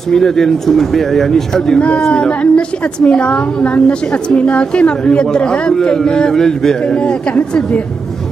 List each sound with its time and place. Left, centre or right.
0.1 s a man's voice: centre
1.8 s a woman's voice: left
6.8 s a woman's voice: left